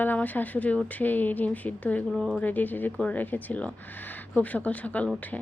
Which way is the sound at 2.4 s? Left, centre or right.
Left.